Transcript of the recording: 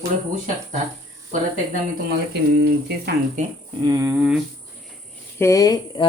पुढे होऊ शकतात. परत एकदा मी तुम्हाला किमती सांगते. हे.